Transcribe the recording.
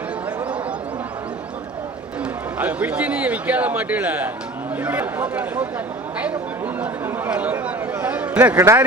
அது பிடிச்சி நீங்க விற்காத மாட்டீங்கள. இல்லை, கிடாரி.